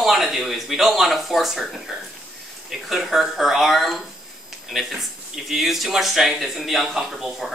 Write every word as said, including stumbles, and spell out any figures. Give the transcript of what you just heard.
Want to do is we don't want to force her to turn. It could hurt her arm, and if it's if you use too much strength, it's going to be uncomfortable for her.